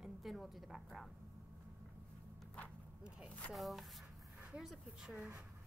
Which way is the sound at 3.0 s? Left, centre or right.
Centre.